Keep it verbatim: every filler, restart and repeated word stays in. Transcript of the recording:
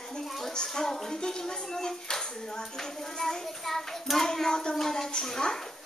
ね、下を降りてきますので、通路を開けてください。前のお友達は。